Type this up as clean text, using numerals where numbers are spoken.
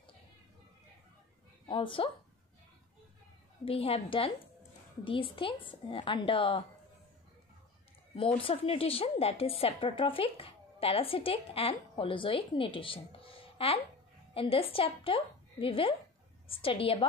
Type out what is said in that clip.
Also, we have done these things under modes of nutrition, that is saprotrophic, parasitic and holozoic nutrition. And in this chapter we will study about